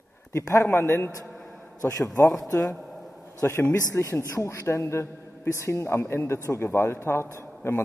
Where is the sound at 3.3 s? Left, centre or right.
Left.